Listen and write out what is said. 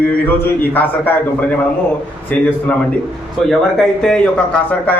ఈరోజు ఈ కాకరకాయ దుంపలని మనము సేల్ చేస్తున్నామండి. సో ఎవరికైతే ఈ యొక్క కాకరకాయ